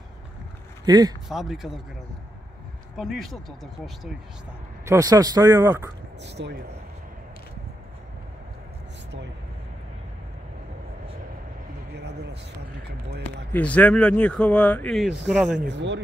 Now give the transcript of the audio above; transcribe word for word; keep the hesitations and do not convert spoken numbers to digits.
I? Fabrika dok je radila. Pa ništa, to tako stoji, staro. To sad stoji ovako. Stoji, da. Stoji. Dok je radila fabrika boje laka. I zemlja njihova i zgrada njihova. Dvorište.